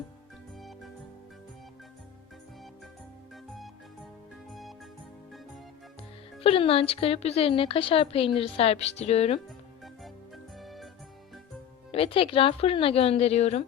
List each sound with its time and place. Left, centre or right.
4.4 s music: centre
6.4 s speech: left
9.8 s music: centre
11.9 s speech: left